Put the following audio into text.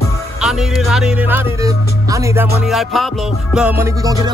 I need it, I need it, I need it. I need that money like Pablo. Blood money, we gon' get it.